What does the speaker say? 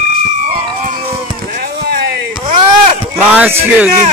5 की होगी।